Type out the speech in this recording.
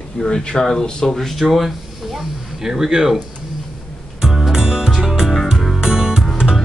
You ready to try a little Soldier's Joy? Yeah. Here we go. 1, 2, 3.